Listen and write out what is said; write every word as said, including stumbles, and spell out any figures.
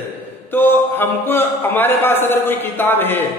तो हमको, हमारे पास अगर कोई किताब है।